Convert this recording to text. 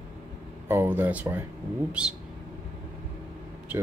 Oh, that's why. Whoops.